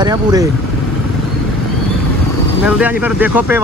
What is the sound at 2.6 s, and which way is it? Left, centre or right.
Speech, centre.